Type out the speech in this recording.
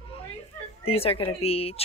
These are going to be